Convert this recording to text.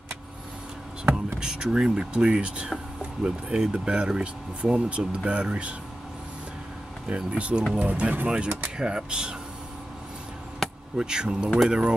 So I'm extremely pleased with the batteries, the performance of the batteries, and these little Ventmiser caps, which from the way they're all